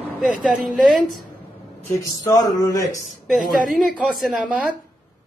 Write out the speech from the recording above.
بهترین لنز؟ تکستار رولکس. بهترین کاسه نمد؟